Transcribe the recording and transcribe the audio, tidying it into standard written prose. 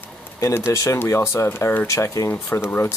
In addition, we also have error checking for the